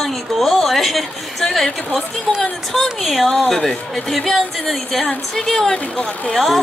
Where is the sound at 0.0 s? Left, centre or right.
Centre.